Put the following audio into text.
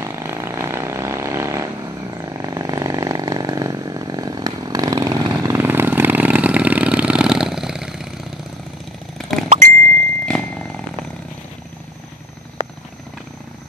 (no speech)